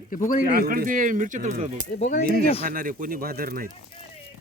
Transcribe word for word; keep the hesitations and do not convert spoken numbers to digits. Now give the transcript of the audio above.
ते मिरच्या तळतात बघ. मिरच्या खाणारे कोणी भादर नाहीत.